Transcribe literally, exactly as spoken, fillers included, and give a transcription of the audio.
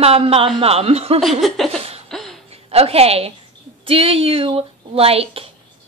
Mom, mom, mom. Okay. Do you like